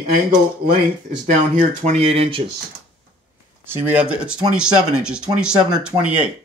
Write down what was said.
Angle length is down here, 28 inches. See, we have it's 27 inches, 27 or 28.